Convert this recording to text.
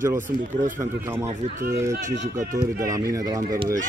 Sunt bucuros pentru că am avut 5 jucători de la mine, de la Under.